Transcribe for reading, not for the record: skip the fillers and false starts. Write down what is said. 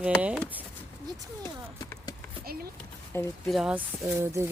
Evet. Gitmiyor. Elim Evet, biraz.